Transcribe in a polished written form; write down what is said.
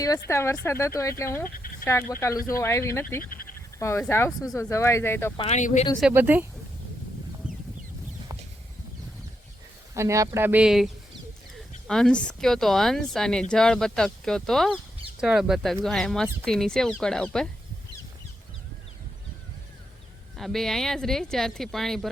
દિવસથી વરસાદ હતો એટલે હું શાક બકાલું જોવા આવી નથી, પણ હવે જાઉં છું તો જવાઈ જાય તો. પાણી ભર્યું છે બધે. અને આપણા બે હંસ કયો તો હંસ અને જળ બતક કયો તો જળ બતક, જો અહીંયા મસ્તીની છે ઉકળા ઉપર. આ બે અહીંયા જ રહે જ્યારથી પાણી.